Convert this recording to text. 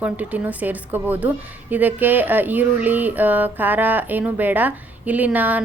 ಕ್ವಾಂಟಿಟಿನೂ ಸೇರಿಸ್ಕೋಬೋದು. ಇದಕ್ಕೆ ಈರುಳ್ಳಿ, ಖಾರ ಏನೂ ಬೇಡ. ಇಲ್ಲಿ ನಾನು.